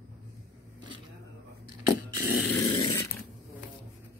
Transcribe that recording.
(no speech)